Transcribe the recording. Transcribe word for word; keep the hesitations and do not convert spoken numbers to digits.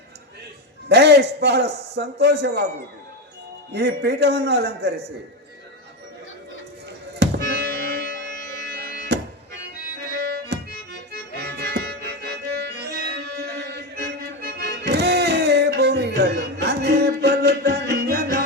ಬೇಷ್, ಬಹಳ ಸಂತೋಷವಾಗುವುದು. ಈ ಪೀಠವನ್ನು ಅಲಂಕರಿಸಿ. ಈ ಭೂಮಿಗಳು ಮನೆ ಬಲು ಧನ್ಯನು.